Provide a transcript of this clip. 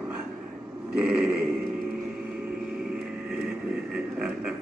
Day.